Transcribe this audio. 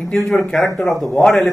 Individual character of the war elephant.